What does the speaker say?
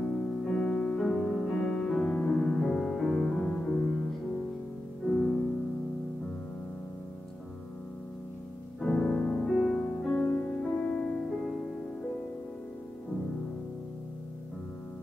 (no speech)